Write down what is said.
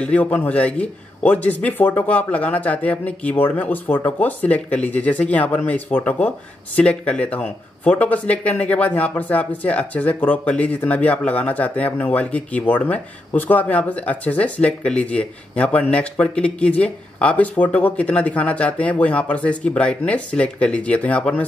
Gallery open हो जाएगी और जिस भी फोटो को आप लगाना चाहते हैं अपने कीबोर्ड में उस फोटो को सिलेक्ट कर लीजिए। जैसे कि यहाँ पर मैं इस फोटो को सिलेक्ट कर लेता हूँ। फोटो को सिलेक्ट करने के बाद यहाँ पर से आप इसे अच्छे से क्रॉप कर लीजिए, जितना भी आप लगाना चाहते हैं अपने मोबाइल की कीबोर्ड में उसको आप यहाँ पर से अच्छे से सिलेक्ट कर लीजिए। यहाँ पर नेक्स्ट पर क्लिक कीजिए। आप इस फोटो को कितना दिखाना चाहते हैं वो यहाँ पर से इसकी ब्राइटनेस सिलेक्ट कर लीजिए। तो यहाँ पर मैं